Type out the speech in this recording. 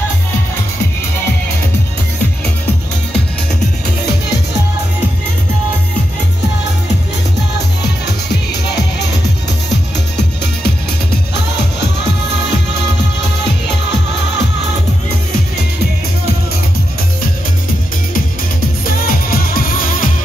(no speech)